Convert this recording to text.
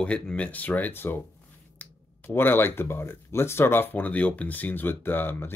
Hit and miss, right? So what I liked about it. Let's start off one of the open scenes with, I think